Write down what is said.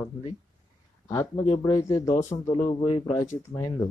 అవుతుంది. ఆత్మకి ఎప్పుడైతే దోషం తొలగిపోయి ప్రాయశ్చిత్తమైందో.